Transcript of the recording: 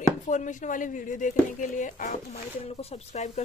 Information वाले video देखने के लिए आप हमारे चैनल को सब्सक्राइब कर।